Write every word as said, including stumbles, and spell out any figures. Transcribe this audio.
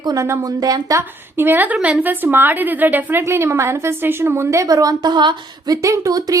ನನ್ನ ಮುಂದೆ ಅಂತ ನೀವೇನಾದ್ರೂ ಮ್ಯಾನಿಫೆಸ್ಟ್ ಮಾಡಿದಿದ್ರೆ, ಡೆಫಿನೆಟ್ಲಿ ನಿಮ್ಮ ಮ್ಯಾನಿಫೆಸ್ಟೇಷನ್ ಮುಂದೆ ಬರುವಂತಹ within two three.